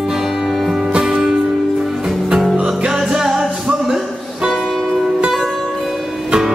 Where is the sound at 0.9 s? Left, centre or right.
Right.